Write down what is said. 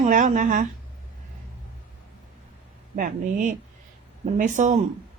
แล้วนะคะ แบบนี้ มันไม่ส้ม